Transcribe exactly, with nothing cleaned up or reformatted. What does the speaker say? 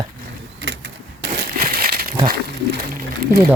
ครับ นี่ดอก